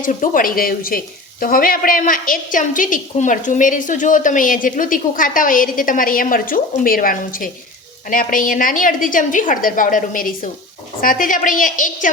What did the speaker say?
છૂટું પડી ગયું છે. તો હવે આપણે એમાં 1 ચમચી તીખું મરચું ઉમેરીશું. જો તમે અહીંયા જેટલું તીખું ખાતા હોય એ રીતે તમારે અહીંયા મરચું ઉમેરવાનું છે. અને આપણે અહીંયા નાની અડધી ચમચી હળદર પાવડર ઉમેરીશું. સાથે જ આપણે અહીંયા 1